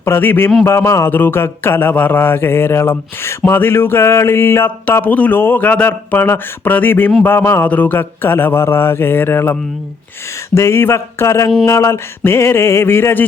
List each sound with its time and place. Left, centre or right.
0.0 s mantra: left
0.9 s a sound: left
1.1 s mantra: left
5.0 s speech: left
7.3 s mantra: left
7.6 s mantra: left
10.5 s a sound: left
11.6 s mantra: left